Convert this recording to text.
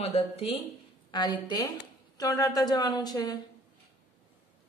મદદથી આ રીતે ચોંટાડતા જવાનું છે.